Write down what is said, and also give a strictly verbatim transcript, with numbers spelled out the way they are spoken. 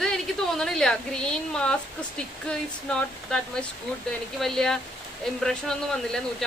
ഇത് എനിക്ക് തോന്നണില്ല. Green mask stick, it's not that much good. എനിക്ക് വലിയ ഇംപ്രഷൻ ഒന്നും വന്നില്ല. നൂറ്റി.